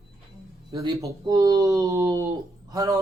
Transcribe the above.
그래서 이 복구 환원.